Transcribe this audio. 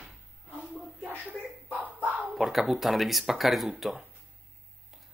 Non mi piace. Porca puttana, devi spaccare tutto.